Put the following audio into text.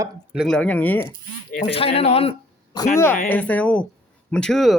เหลืองๆอย่างนี้ ต้องใช่แน่นอนคือเอเซล มันชื่อ